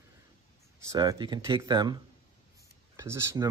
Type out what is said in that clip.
So if you can take them, position them